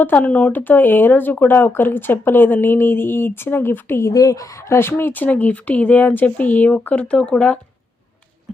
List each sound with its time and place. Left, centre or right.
0.0 s speech: left
0.5 s speech: left
4.0 s speech: left; by 7.6 s centre